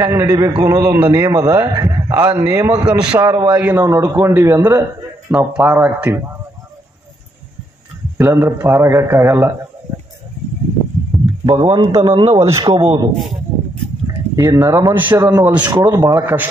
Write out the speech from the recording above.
ಹೆಂಗೆ ನಡಿಬೇಕು ಅನ್ನೋದೊಂದು ನಿಯಮದ. ಆ ನಿಯಮಕ್ಕನುಸಾರವಾಗಿ ನಾವು ನಡ್ಕೊಂಡಿವಿ ಅಂದ್ರೆ ನಾವು ಪಾರಾಗ್ತೀವಿ, ಇಲ್ಲಾಂದ್ರೆ ಪಾರಾಗಕ್ಕಾಗಲ್ಲ. ಭಗವಂತನನ್ನು ಒಲಿಸ್ಕೋಬಹುದು, ಈ ನರಮನುಷ್ಯರನ್ನು ಒಲಿಸ್ಕೊಳ್ಳೋದು ಬಹಳ ಕಷ್ಟ.